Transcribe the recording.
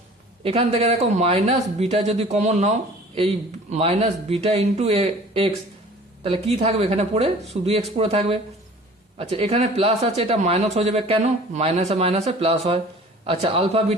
এখান থেকে দেখো, মাইনাস বিটা যদি কমন নাও, এই minus beta into x, তাহলে কি থাকবে এখানে পড়ে? শুধু এক্স পড়ে থাকবে। আচ্ছা, এখানে প্লাস আছে, এটা মাইনাস হয়ে যাবে। কেন? মাইনাসে মাইনাসে প্লাস হয়। আচ্ছা, আলফা।